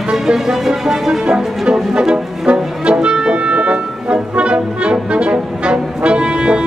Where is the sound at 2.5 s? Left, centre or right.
Centre.